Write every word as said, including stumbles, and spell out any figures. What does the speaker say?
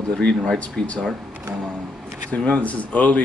The read and write speeds are. Uh, so remember, this is early.